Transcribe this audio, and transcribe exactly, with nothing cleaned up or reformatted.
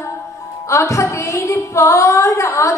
আঘাতের পর।